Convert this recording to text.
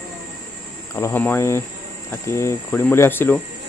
অলপ সময় থাকি ঘূৰিম বুলি ভাবিছিলোঁ।